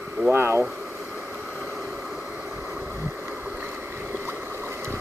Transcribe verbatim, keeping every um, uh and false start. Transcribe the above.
Wow.